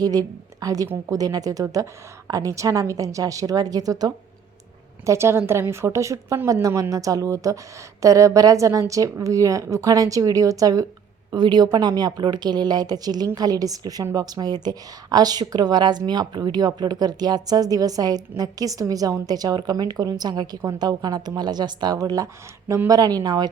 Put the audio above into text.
हे हळदी कुंकू देण्यात येत होतं आणि छान आम्ही त्यांचे आशीर्वाद घेत होतो. त्याच्यानंतर आम्ही फोटोशूट पण मधनं मधनं चालू होतं. तर बऱ्याच जणांचे उखाण्यांचे व्हिडिओ पण आम्ही अपलोड केलेला आहे. त्याची लिंक खाली डिस्क्रिप्शन बॉक्समध्ये येते. आज शुक्रवार, आज मी व्हिडिओ अपलोड करते. आजचाच दिवस आहे. नक्कीच तुम्ही जाऊन त्याच्यावर कमेंट करून सांगा की कोणता उखाणा तुम्हाला जास्त आवडला. नंबर आणि नाव.